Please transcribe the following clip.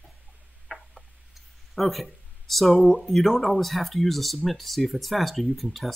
Okay, so you don't always have to use a submit to see if it's faster. You can test